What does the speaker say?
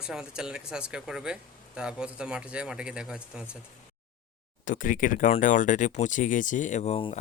আমাদের চ্যানেলটাকে সাবস্ক্রাইব করবে। তা আপাতত মাঠে যাই, মাঠে গিয়ে দেখা হচ্ছে তোমার সাথে। তো ক্রিকেট গ্রাউন্ডে অলরেডি পৌঁছে গেছি এবং।